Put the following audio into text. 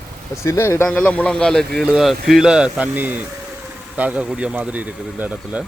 சில இடங்களில் முழங்கால கீழே தண்ணி தாக்கக்கூடிய மாதிரி இருக்குது இந்த இடத்துல.